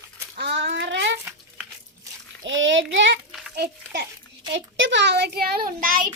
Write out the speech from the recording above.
6, 7, 8. 8 പാവയ്ക്കകൾ ഉണ്ടായി.